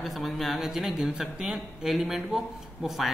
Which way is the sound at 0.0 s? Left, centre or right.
Centre.